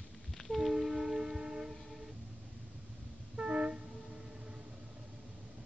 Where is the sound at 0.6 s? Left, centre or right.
Centre.